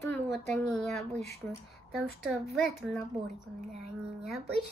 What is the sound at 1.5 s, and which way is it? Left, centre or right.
A woman's voice, centre.